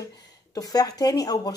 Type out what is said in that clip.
تفاح تاني أو.